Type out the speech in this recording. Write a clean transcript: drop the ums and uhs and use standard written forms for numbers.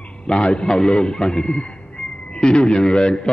ตายเข้าโลงไป หิวอย่างแรงก